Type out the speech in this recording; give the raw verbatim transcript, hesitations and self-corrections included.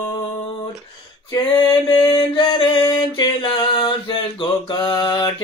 Cheben zeren chelan ses goka.